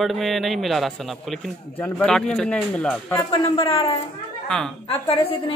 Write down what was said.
में नहीं मिला राशन आपको, लेकिन जनवरी में नहीं मिला। आपका नंबर आ रहा है। हाँ, आपका रसीद नहीं।